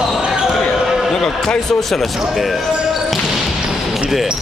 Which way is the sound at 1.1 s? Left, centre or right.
Centre.